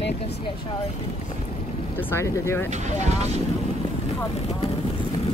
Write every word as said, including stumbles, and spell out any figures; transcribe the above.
Make us get showers. We just Decided to do it. Yeah. Common knowledge.